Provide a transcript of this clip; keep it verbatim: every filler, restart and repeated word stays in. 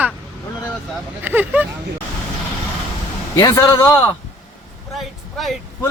ಏನ್ ಸರ್ ಅದು? Sprite, Sprite.